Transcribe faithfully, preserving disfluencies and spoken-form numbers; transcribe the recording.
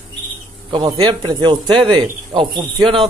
Como siempre, si a ustedes os funciona.